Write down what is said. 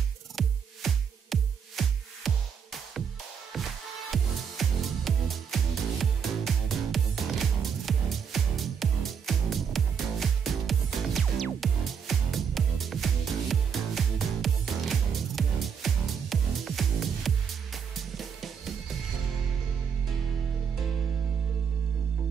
(no speech)